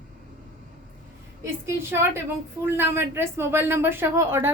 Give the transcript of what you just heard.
Screenshot এবং ফুল নাম, address, mobile number সহ অর্ডার।